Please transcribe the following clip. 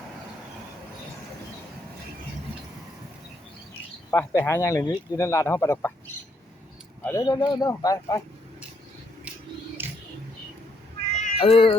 ไปหาย่างเล่นอยู่ในร้านเฮาไปดอกไป เอาเร็วๆๆๆ ไป ไป เออ